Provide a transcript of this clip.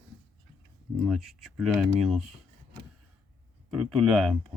Значить, чіпляємо мінус. Притуляємо.